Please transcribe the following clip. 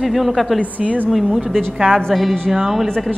Viviam no catolicismo e muito dedicados à religião, eles acreditavam.